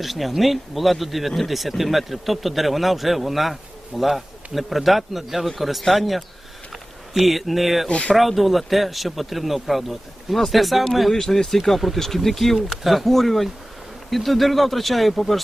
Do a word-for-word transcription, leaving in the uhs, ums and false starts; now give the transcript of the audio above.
Гниль була до дев'яти-десяти метрів, тобто деревина вже вона була непридатна для використання і не оправдувала те, що потрібно оправдувати. У нас Те саме- біологічна нестійка проти шкідників, Так. захворювань. І то деревина втрачає, по-перше,